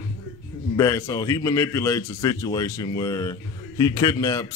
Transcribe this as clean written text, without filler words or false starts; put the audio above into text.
Bad. So he manipulates a situation where he kidnaps.